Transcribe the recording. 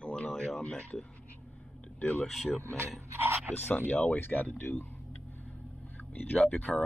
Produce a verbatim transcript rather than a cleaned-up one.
Going on, y'all? I'm at the, the dealership, man. It's something you always got to do. When you drop your car